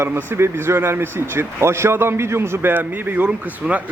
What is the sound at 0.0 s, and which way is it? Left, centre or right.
Speech, right.